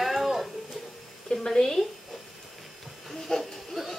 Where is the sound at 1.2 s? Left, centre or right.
Centre.